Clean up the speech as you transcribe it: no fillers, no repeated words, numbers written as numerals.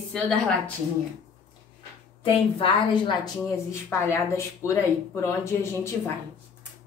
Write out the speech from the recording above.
Esqueceu das latinhas. Tem várias latinhas espalhadas por aí, por onde a gente vai.